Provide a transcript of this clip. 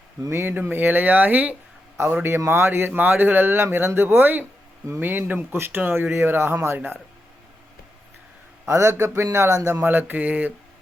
மீண்டும் ஏழையாகி அவருடைய மாடுகள் எல்லாம் இறந்து போய் மீண்டும் குஷ்ட நோயுடையவராக மாறினார். அதற்கு பின்னால் அந்த மலக்கு